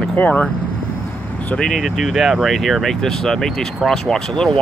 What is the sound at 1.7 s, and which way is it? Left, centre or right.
Speech, centre.